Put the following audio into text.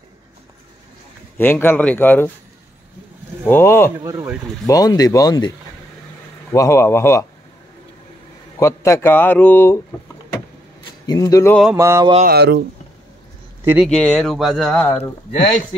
ఏం కలర్ ఈ కారు? ఓ బాగుంది బాగుంది, వహవా వహవా. కొత్త కారు, ఇందులో మావారు తిరిగేరు బజారు. జై శ్రీ.